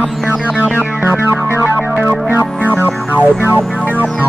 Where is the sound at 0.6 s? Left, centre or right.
Right.